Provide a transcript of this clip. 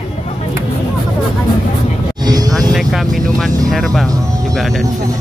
Aneka minuman herbal juga ada di sini.